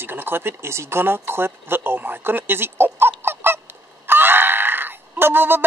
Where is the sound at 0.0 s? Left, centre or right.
Right.